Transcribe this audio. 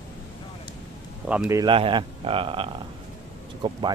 Alhamdulillah ya, cukup banyak.